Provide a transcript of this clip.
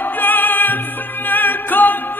Gözlü.